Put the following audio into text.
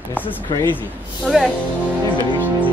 This is crazy. Okay. I can't believe she's